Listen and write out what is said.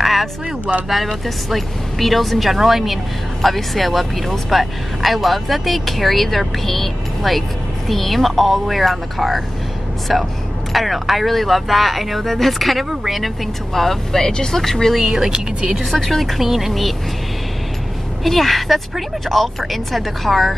I absolutely love that about this, like Beetles in general. I mean, obviously I love Beetles, but I love that they carry their paint like theme all the way around the car. So I don't know, I really love that. I know that that's kind of a random thing to love, but it just looks really, like you can see, it just looks really clean and neat. And yeah, that's pretty much all for inside the car.